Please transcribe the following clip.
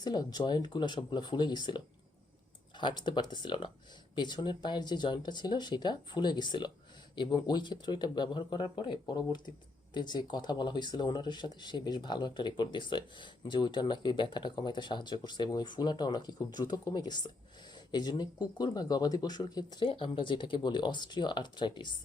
জয়েন্টগুলো সবগুলো ফুলে গেছিল, হাঁটতে পারতেছিল না, পেছনের পায়ের যে জয়েন্টটা ছিল সেটা ফুলে গেছিল। এবং ওই ক্ষেত্রে এটা ব্যবহার করার পরে পরবর্তীতে যে কথা বলা হয়েছিল ওনারের সাথে, সে বেশ ভালো একটা রিপোর্ট দিয়েছে যে ওইটার নাকি ওই ব্যথাটা কমাইতে সাহায্য করছে এবং ওই ফুলাটাও নাকি খুব দ্রুত কমে গেছে। এই জন্য কুকুর বা গবাদি পশুর ক্ষেত্রে আমরা যেটাকে বলি অস্ট্রিও আর্থ্রাইটিস।